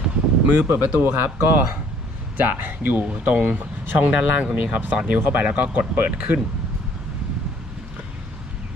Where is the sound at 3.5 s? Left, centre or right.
Right; by 5.2 s centre.